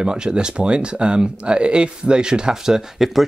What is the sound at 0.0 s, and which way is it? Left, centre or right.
Speech, centre.